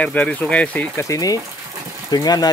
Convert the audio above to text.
Air dari sungai ke sini dengan